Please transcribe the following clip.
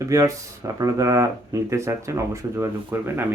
তো ভিউয়ার্স, আপনারা যারা নিতে চাচ্ছেন অবশ্যই যোগাযোগ করবেন। আমি।